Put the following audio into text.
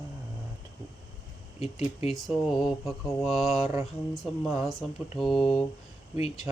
ธุ Itipi so bhagavā arahaṃ sammāsambuddho